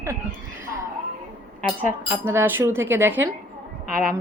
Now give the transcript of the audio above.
আচ্ছা, আপনারা শুরু থেকে দেখেন আর।